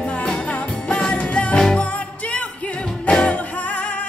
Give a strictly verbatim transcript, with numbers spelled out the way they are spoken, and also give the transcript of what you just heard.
My, my love, want do you know how?